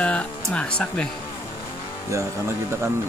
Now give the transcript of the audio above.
Masak deh. Ya, karena kita kan